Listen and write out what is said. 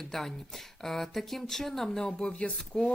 Дані. Таким чином, не обов'язково.